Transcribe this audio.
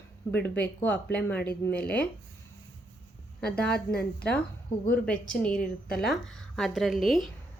ಬಿಡಬೇಕು ಅಪ್ಲೈ ಮಾಡಿದ ಮೇಲೆ. ಅದಾದ ನಂತರ ಉಗುರು ಬೆಚ್ಚ ನೀರಿರುತ್ತಲ್ಲ, ಅದರಲ್ಲಿ.